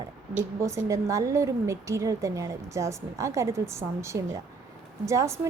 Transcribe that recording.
Big ബോസിന്റെ നല്ലൊരു material തന്നെയാണ് ജാസ്മിൻ. ആ കാര്യത്തിൽ സംശയമില്ല. ജാസ്മിൻ.